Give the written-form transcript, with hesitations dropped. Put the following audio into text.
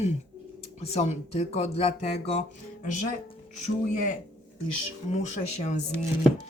Są tylko dlatego, że czuję, iż muszę się z nimi